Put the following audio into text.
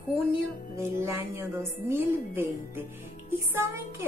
Junio del año 2020. Y saben que